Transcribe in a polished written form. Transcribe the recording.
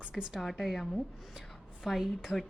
6కి స్టార్ట్ అయ్యాము. 5:30.